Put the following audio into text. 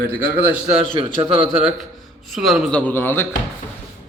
Verdik arkadaşlar. Şöyle çatal atarak sularımızı da buradan aldık.